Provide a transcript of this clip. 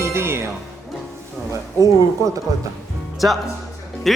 2등이에요. 오, 꺼졌다, 꺼졌다. 자.